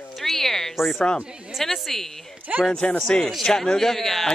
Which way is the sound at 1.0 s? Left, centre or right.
Centre.